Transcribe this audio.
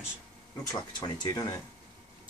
Looks like a 22, doesn't it?